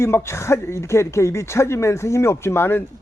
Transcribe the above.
막 이렇게 입이 처지면서 힘이 없지만은.